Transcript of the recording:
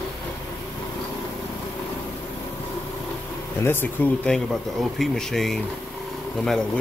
And that's the cool thing about the OP machine. No matter